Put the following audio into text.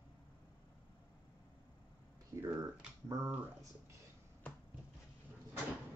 Petr Mrazek.